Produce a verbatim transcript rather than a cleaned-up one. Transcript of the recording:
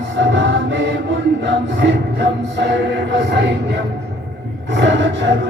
సదా మేమున్నాం సిద్ధం సర్వ సైన్యం. సహచరు.